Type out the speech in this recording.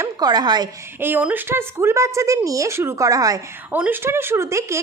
করা হয়। এই অনুষ্ঠান স্কুল বাচ্চাদের নিয়ে শুরু করা হয়। অনুষ্ঠানের শুরুতে কেক।